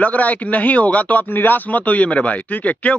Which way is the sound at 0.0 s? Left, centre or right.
Left.